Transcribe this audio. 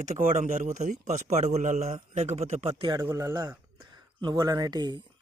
ఎత్తుకోవడం జరుగుతుంది. పసుపు అడుగులల్లో లేకపోతే పత్తి అడుగులల్లో నువ్వులు అనేటివి.